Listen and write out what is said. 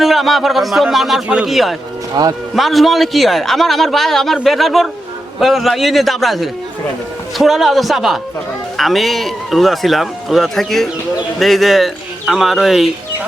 আমার কথা মানুষ মানে কি হয়? মানুষ মানে কি হয়? আমার আমার ভাই, আমার বেটার পর ইয়ে নিয়ে দাবড়া আছে, ছোড়ালো চাপা। আমি রোজা ছিলাম, রোজা থাকি দেখি যে আমার ওই